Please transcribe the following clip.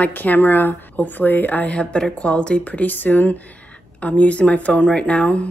My camera, hopefully I have better quality pretty soon. I'm using my phone right now.